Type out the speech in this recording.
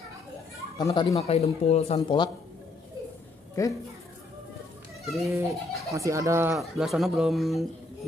Karena tadi pakai dempul Sanpolak. Oke. Jadi masih ada belah sana belum.